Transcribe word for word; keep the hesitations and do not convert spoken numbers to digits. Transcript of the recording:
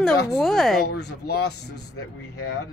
The Thousands of wood. dollars of losses that we had.